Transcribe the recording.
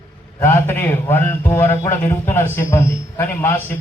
రాత్రి 1-2 వరకు కూడా తిరుగుతున్నారు సిబ్బంది. కానీ మా